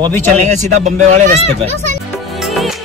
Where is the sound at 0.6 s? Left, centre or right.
Centre.